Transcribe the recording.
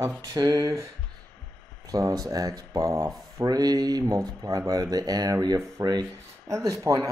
Of 2 plus x bar 3 multiplied by the area 3. At this point,